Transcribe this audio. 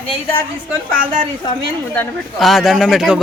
నెయ్యి దారి తీసుకొని పాలదారి స్వామి అని దండం పెట్టుకో. దండం పెట్టుకో.